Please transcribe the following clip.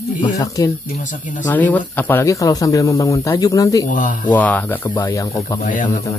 Masakin. Dimasakin nasi ngaliwet, apalagi kalau sambil membangun tajuk nanti. Wah, gak kebayang kompaknya teman-teman.